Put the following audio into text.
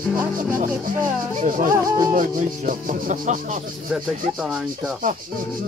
Ah, tu m'as fait peur. It might reach up. Tu t'es fait attaquer par un huntard.